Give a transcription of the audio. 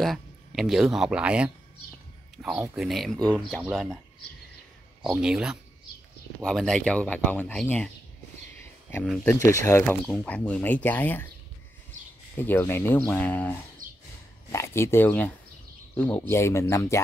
Á, em giữ hột lại á. Hột kỳ này em ươm trồng lên nè, còn nhiều lắm. Qua bên đây cho bà con mình thấy nha. Em tính sơ sơ không cũng khoảng mười mấy trái á. Cái vườn này nếu mà đạt chỉ tiêu nha, cứ một giây mình 5 trái.